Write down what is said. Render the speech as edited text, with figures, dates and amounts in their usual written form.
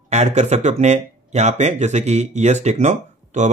Add कर सकते हो अपने यहाँ पे, जैसे कि यस टेक्नो। तो अब